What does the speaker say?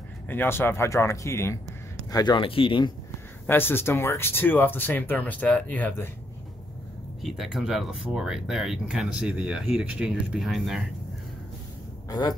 And you also have hydronic heating. Hydronic heating. That system works too off the same thermostat. You have the heat that comes out of the floor right there. You can kind of see the heat exchangers behind there. And that